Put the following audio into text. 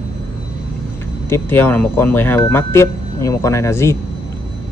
Tiếp theo là một con 12 Pro Max tiếp, nhưng mà con này là zin.